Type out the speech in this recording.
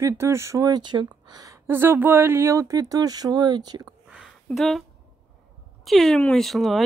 Петушочек. Заболел петушочек. Да? Ты же мой сладкий.